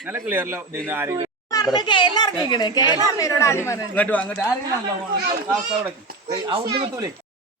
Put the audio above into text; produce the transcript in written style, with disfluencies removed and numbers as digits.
നല്ല ക്ലിയറിലോ ഇതിന്ന് ആരെങ്കിലും. കേരള അമ്മേനോട് ആദ്യം പറഞ്ഞു. ഇങ്ങോട്ട് വാ, അങ്ങോട്ട്. ആരെങ്കിലും നല്ല ഫോൺ അവിടെ അവിടുന്ന് കിട്ടൂലേ?